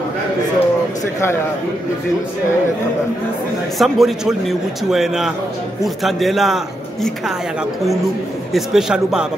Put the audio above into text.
So kusekhaya even eGqeberha. Somebody told me ukuthi wena uzithandela ikhaya kakhulu, especially ubaba.